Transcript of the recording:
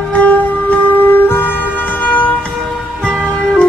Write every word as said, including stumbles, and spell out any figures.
(no speech)